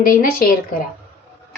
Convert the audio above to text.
मंडळींना शेअर करा.